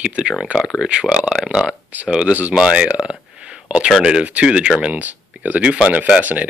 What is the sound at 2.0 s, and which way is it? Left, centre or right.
Speech, right.